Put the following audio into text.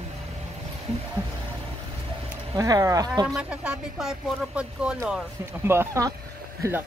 Masarap. Masasabi ko ay puro food color. Ba?